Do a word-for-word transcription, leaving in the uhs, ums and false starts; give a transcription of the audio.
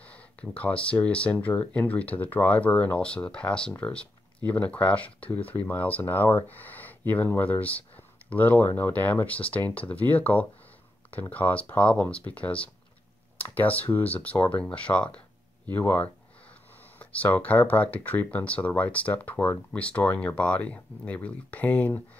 can cause serious injur- injury to the driver and also the passengers. Even a crash of two to three miles an hour, even where there's little or no damage sustained to the vehicle, can cause problems because guess who's absorbing the shock? You are. So chiropractic treatments are the right step toward restoring your body. They relieve pain,